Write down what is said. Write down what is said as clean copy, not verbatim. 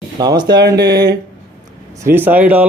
నమస్తే అండి. శ్రీ సాయి.